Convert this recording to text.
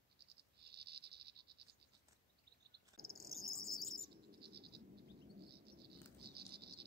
(no speech)